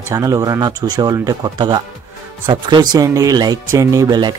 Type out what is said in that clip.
Channel ఎవరైనా చూసేవాళ్ళంటే కొత్తగా subscribe చేయండి, లైక్ చేయండి, బెల్ ఐకాన్.